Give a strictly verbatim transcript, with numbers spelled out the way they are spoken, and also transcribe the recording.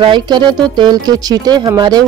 Fry करें तो तेल के छींटे हमारे।